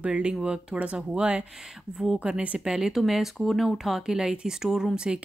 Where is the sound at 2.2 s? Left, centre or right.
Right.